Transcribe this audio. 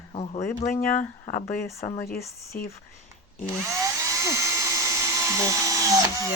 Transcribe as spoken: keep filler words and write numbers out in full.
Углиблення, аби саморіз сів і, ну, був.